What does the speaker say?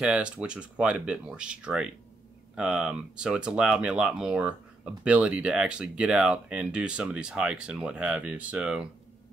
Test, which was quite a bit more straight. So it's allowed me a lot more ability to actually get out and do some of these hikes and what have you. So.